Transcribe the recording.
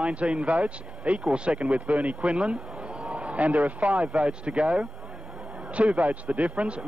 19 votes, equal second with Bernie Quinlan. And there are 5 votes to go. 2 votes the difference.